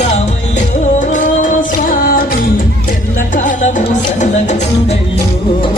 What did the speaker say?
రావయ్యో స్వామి, ఎల్లకాలము సల్లగా చూడయ్యో.